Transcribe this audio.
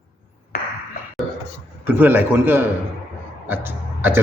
เพื่อนๆหลายคนก็ อาจจะ